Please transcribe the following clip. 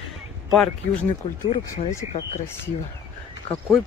Парк южной культуры, посмотрите, как красиво. Какой